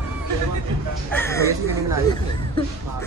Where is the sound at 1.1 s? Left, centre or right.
Centre.